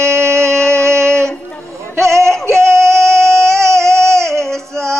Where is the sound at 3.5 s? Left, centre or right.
Right.